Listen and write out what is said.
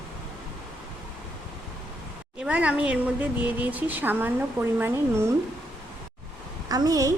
এবার আমি এর মধ্যে দিয়ে দিয়েছি সামান্য পরিমাণে নুন। আমি এই